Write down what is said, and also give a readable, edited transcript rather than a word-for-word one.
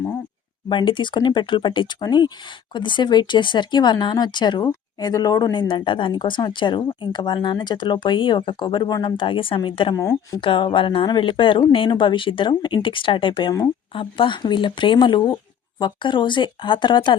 బండి తీసుకొని పెట్రోల్ పట్టించుకొని కొద్దిసేపు వెయిట్ చేసేసరికి వాళ్ళ నాన్న వచ్చారు. ఏదో లోడ్ ఉన్నిందంట, దానికోసం వచ్చారు. ఇంకా వాళ్ళ నాన్న జతలో పోయి ఒక కొబ్బరి బొండం తాగేసాము ఇద్దరము. ఇంకా వాళ్ళ నాన్న వెళ్ళిపోయారు. నేను భవిష్ ఇద్దరం ఇంటికి స్టార్ట్ అయిపోయాము. అబ్బా, వీళ్ళ ప్రేమలు ఒక్క రోజే, ఆ తర్వాత.